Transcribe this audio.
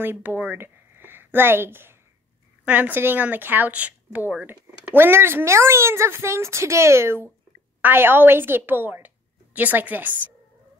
Bored. Like, when I'm sitting on the couch, bored. When there's millions of things to do, I always get bored. Just like this.